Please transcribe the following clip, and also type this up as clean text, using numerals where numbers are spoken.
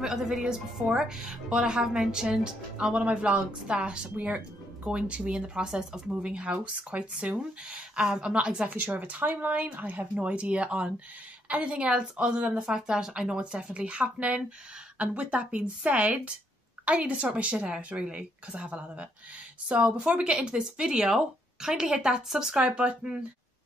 My other videos before, but I have mentioned on one of my vlogs that we are going to be in the process of moving house quite soon. I'm not exactly sure of a timeline. I have no idea on anything else other than the fact that I know it's definitely happening. And with that being said, I need to sort my shit out really, because I have a lot of it. So before we get into this video, kindly hit that subscribe button.